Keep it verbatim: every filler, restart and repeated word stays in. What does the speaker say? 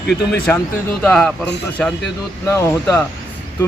की तुम्ही शांतिदूत आहात, परंतु शांतिदूत न होता.